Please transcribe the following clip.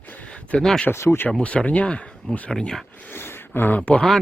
Це наша суча мусорня, мусорня. Погана.